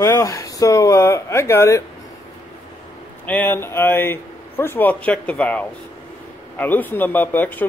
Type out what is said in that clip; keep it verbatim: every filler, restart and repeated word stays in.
Well, so uh, I got it, and I first of all checked the valves. I loosened them up extra.